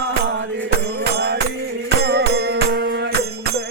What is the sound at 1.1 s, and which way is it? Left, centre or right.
Music, right.